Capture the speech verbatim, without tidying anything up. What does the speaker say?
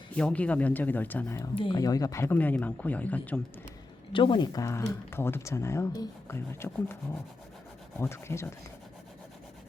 여기가 면적이 넓잖아요. 네. 그러니까 여기가 밝은 면이 많고 여기가 네. 좀 좁으니까 네. 더 어둡잖아요. 네. 그러니까 여기가 조금 더 어둡게 해줘도 돼.